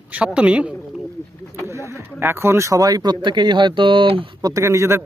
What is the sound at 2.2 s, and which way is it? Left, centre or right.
Speech, right.